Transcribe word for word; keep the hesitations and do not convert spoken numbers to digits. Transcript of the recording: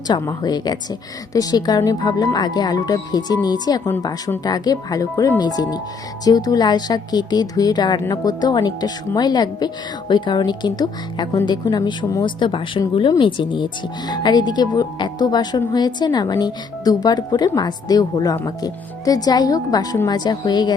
জমা হয়ে গেছে। তো সে কারণে ভাবলাম আগে আলুটা ভেজে নিয়েছি, এখন বাসনটা আগে ভালো করে মেজে নিই। যেহেতু লাল শাক কেটে ধুয়ে রান্না করতেও অনেকটা সময় লাগবে, ওই কারণে কিন্তু এখন দেখুন আমি সমস্ত বাসনগুলো মেজে নিয়েছি। আর এদিকে এত বাসন হয়েছে না, মানে দুবার করে মাজতেও হলো আমাকে। তো যাই হোক, বাসন মাজা হয়ে গেছে।